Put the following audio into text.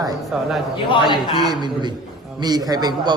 สอนราช ไปอยู่ที่มีนบุรี มีใครเป็นผู้